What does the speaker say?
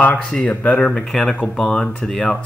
Epoxy a better mechanical bond to the outside.